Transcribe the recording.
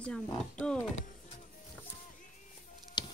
ジャンプと。